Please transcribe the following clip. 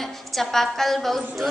चापाकल बहुत दूर।